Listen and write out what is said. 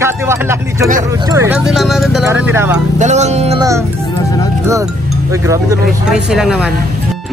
Katiwala ni John Carucho eh. Magkano tinama natin? Dalawang, Kano tinama? Dalawang ano. Sunod. Uy, grabe dalawa. 13 lang naman.